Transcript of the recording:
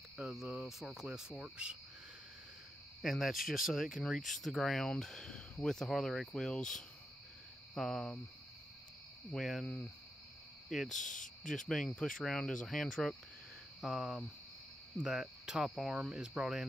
Of the forklift forks, and that's just so it can reach the ground with the Harley rake wheels when it's just being pushed around as a hand truck. That top arm is brought in.